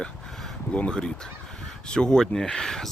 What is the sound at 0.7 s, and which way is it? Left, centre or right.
Speech, left.